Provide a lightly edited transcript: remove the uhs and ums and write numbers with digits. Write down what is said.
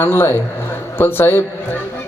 आणलाय, पण साहेब.